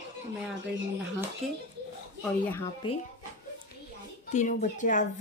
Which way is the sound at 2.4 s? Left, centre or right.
Centre.